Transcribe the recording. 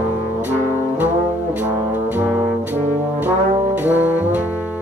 (no speech)